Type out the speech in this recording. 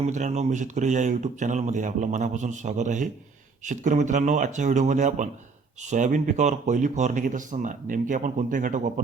मित्रांनो, मी शेतकरी या यूट्यूब चॅनलमध्ये आपलं मनापासून स्वागत आहे. शेतकरी मित्रांनो, आजच्या व्हिडिओमध्ये आपण सोयाबीन पिकावर पहिली फवारणी घेत असताना नेमके आपण कोणते घटक वापर.